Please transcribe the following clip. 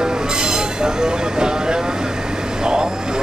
Ja.